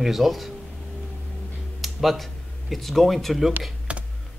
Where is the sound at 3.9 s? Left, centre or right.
Right.